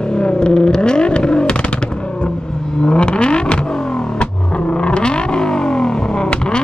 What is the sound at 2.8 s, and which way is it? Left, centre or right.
Vehicle, left.